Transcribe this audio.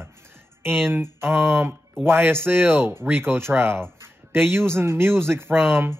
In YSL RICO trial, they're using music from